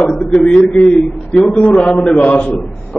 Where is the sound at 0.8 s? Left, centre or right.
Centre.